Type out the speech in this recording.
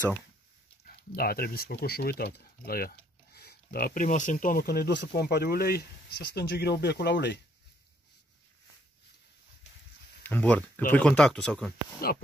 Sau? Da, trebuie să făcut și uitat la ea. Dar prima simptomă, când e dusă pompa de ulei, se stânge greu becul la ulei. În bord, că pui contactul sau când? Da.